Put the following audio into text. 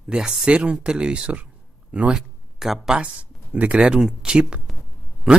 De hacer un televisor, no es capaz de crear un chip, no.